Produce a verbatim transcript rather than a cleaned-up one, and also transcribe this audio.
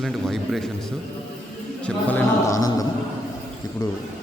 Vibrations, చెప్పలేనంత ఆనందం. ఇప్పుడు.